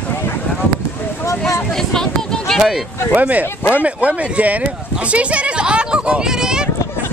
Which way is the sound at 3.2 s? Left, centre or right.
Right.